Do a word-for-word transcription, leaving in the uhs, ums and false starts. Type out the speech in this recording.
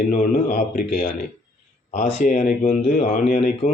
இன்னொன்று ஆப்பிரிக்க யானை. ஆசிய யானைக்கு வந்து ஆண் யானைக்கும்.